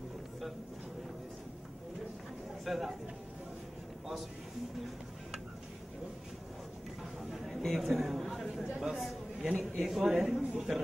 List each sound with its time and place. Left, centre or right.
2.6 s a man's voice: centre
7.3 s a sound: centre
8.6 s chatter: centre
9.6 s a sound: centre
9.9 s a man's voice: centre
10.2 s a man's voice: centre